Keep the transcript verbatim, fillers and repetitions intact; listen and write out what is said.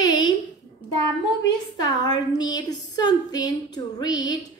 The movie star needs something to read.